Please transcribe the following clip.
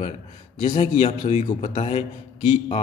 जैसा कि आप सभी को पता है कि।